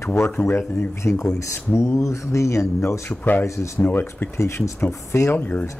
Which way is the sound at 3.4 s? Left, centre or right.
Left.